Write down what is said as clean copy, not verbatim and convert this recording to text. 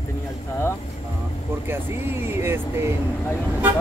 Tenía alzada. Ah, porque así,